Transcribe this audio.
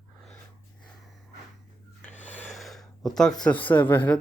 Отак це все виглядає.